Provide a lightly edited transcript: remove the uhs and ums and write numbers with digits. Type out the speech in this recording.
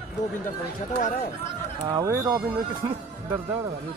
गोविंदा परीक्षा तो आ रहा है। हाँ वही रॉबिन कितनी डरता है।